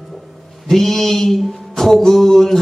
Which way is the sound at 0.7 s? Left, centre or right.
Centre.